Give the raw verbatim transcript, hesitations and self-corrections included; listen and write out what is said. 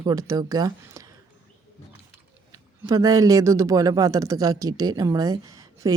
കൊടുത്ത് നോക്കുക. അപ്പോൾ അതെല്ലാം ഇതുപോലെ പാത്രത്തിലാക്കിയിട്ട് നമ്മൾ.